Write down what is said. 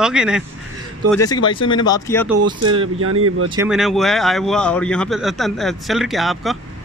Okay नहीं, तो जैसे कि भाई से मैंने बात किया तो उससे यानी 6 महीने हुआ है आया हुआ, और यहाँ पे सैलरी क्या है आपका?